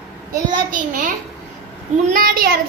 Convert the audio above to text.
எல்லாத்தையுமே முன்னாடி அரைச்ச.